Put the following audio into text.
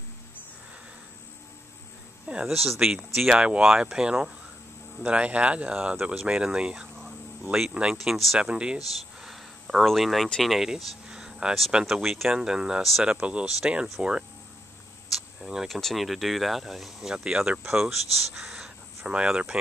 Yeah, this is the DIY panel that I had that was made in the late 1970s, early 1980s. I spent the weekend and set up a little stand for it. I'm going to continue to do that. I got the other posts for my other panel.